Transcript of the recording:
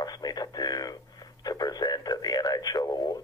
Asked me to present at the NHL Awards.